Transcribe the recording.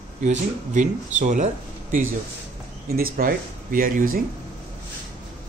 Using wind, solar, piezo. In this project we are using.